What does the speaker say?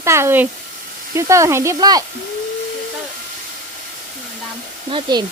ตาเอ้ย ฟิลเตอร์ให้เรียบร้อย ฟิลเตอร์ ดำ น่าจริง